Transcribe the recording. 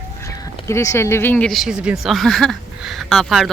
Giriş 50 bin, giriş 100 bin sonra. Aa, pardon.